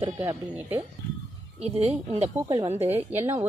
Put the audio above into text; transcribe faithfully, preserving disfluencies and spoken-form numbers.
இருக்கு அப்படின்ட்டு. இது இந்த பூக்கள் வந்து எல்லாம்.